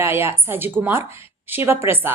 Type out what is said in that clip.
Sajikumar, Sivaprasad.